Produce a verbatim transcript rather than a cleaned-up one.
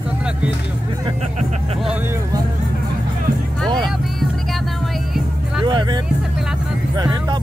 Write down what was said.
Tô tranquilo, viu? Bom, viu? Valeu. Valeu, Binho. Obrigadão aí pela E o evento? presença, pela transmissão. O evento tá